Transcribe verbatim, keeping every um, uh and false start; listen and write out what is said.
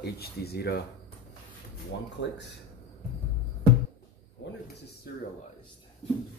H D Zeta one clicks. I wonder if this is serialized.